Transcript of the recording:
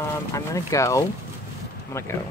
I'm gonna go.